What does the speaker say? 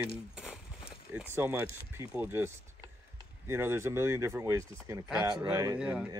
It's so much people just, you know, there's a million different ways to skin a cat, right? Yeah.